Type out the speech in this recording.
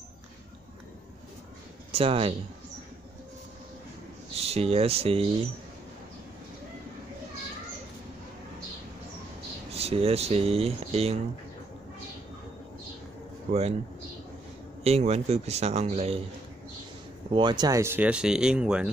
在学习英文。英文គឺភាសាអង់គ្លេស។ 我在学习英文。